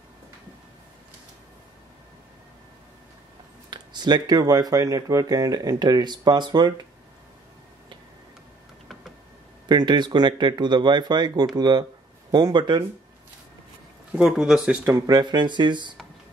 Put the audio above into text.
Select your Wi-Fi network and enter its password. Printer is connected to the Wi-Fi. Go to the home button. Go to the system preferences.